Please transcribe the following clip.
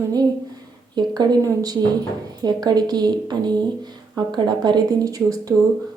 ఎక్కడి నుంచి ఎక్కడికి అని అక్కడ పరిధిని చూస్తూ.